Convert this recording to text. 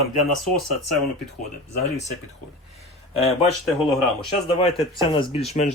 Для насоса це воно підходить. Взагалі все підходить. Бачите голограму. Зараз давайте, це у нас більш-менш.